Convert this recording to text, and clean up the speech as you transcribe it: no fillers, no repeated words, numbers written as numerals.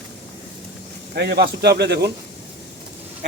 এই যে বাছুরটা আপনি দেখুন।